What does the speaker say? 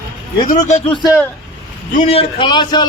ఎదురుగా చూస్తే జూనియర్ కళాశాల.